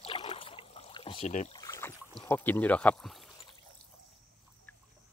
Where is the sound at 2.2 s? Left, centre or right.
Centre.